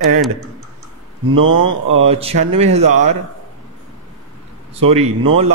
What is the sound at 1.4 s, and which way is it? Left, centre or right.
Mantra, right.